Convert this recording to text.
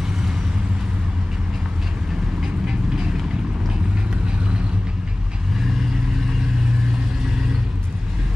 (no speech)